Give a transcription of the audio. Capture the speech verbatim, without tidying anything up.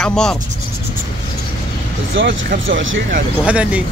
عمار؟ الزوج خمسة وعشرين ألف. وهذني؟